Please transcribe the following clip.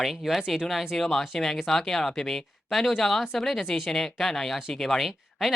UFC 290မှာယှဉ်ပြိုင်ကစားခဲ့ရတာဖြစ်ပြီးပန်တိုဂျာက split decision နဲ့ကန့်နိုင်ရရှိခဲ့ပါတယ်။အဲ့